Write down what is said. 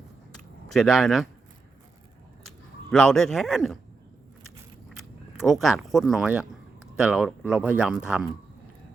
เสียดายนะ เราแท้ๆเนี่ย โอกาสโคตรน้อยอะ่ะ แต่เราพยายามทำ